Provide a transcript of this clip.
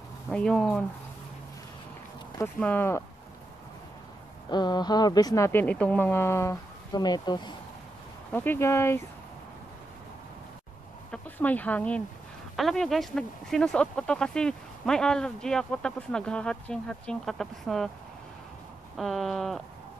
Ayun. Tapos harvest natin itong mga tomatoes. Okay guys. Tapos may hangin. Alam niyo guys, sinusuot ko to kasi may allergy ako, tapos naghahatching-hatching ka, tapos.